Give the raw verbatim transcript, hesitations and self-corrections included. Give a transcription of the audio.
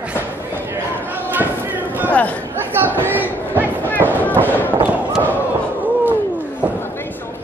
Uh.